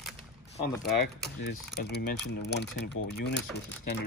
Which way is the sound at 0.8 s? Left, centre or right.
Left.